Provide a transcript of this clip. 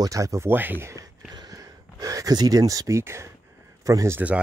Type of way, because he didn't speak from his desire.